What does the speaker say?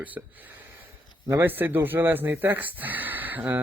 На весь цей довжелезний текст.